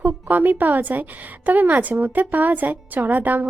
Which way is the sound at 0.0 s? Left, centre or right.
Right.